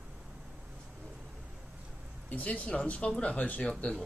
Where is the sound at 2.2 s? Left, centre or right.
Left.